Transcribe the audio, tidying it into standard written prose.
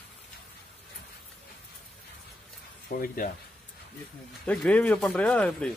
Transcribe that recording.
போய்க்கிட்டா? ஏ கிரேவியை பண்றியா எப்படி?